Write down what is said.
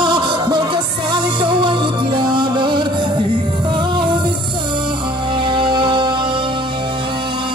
Magkasali ka ay utlanan, ikaw bisa.